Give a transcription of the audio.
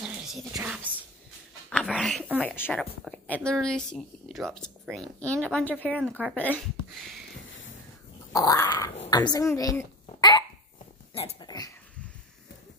I see the drops of rain. Oh my gosh, shut up. Okay, I literally see the drops of rain and a bunch of hair on the carpet. Oh, I'm zoomed in. That's better.